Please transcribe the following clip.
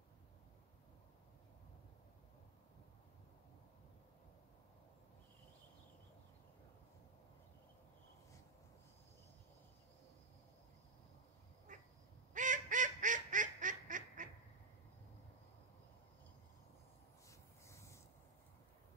(no speech)